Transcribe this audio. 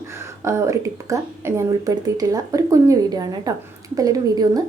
ഒരു ടിപ്പൊക്കെ ഞാൻ ഉൾപ്പെടുത്തിയിട്ടുള്ള ഒരു കുഞ്ഞു വീഡിയോ ആണ് കേട്ടോ. അപ്പോൾ എല്ലാവരും വീഡിയോ ഒന്ന്